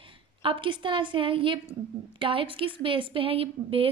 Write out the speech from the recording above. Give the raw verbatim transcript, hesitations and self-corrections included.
अब किस तरह से हैं ये टाइप्स, किस बेस पे हैं ये बेस?